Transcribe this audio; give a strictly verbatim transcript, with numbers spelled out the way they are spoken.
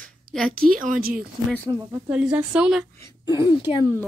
É aqui onde começa a nova atualização, né? Que é.